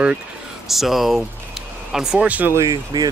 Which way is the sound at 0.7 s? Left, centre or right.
Centre.